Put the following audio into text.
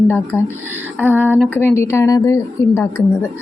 ഉണ്ടാക്കാൻ അതിനൊക്കെ വേണ്ടിയിട്ടാണ് അത് ഉണ്ടാക്കുന്നത്.